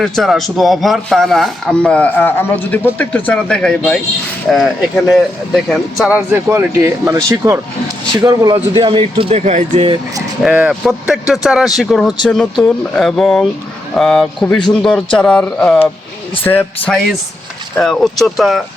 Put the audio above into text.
চারা শুধু অফার তা না, আমরা যদি প্রত্যেকটা চারা দেখাই ভাই, এখানে দেখেন চারার যে কোয়ালিটি, মানে শিকড়গুলো যদি আমি একটু দেখাই যে প্রত্যেকটা চারার শিকড় হচ্ছে নতুন এবং খুবই সুন্দর চারার শেপ, সাইজ, উচ্চতা।